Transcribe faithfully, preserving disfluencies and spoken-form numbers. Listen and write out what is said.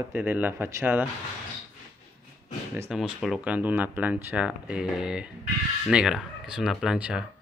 De la fachada le estamos colocando una plancha eh, negra, que es una plancha.